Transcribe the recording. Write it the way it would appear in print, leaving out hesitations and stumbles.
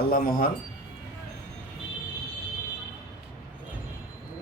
আল্লাহ মহান।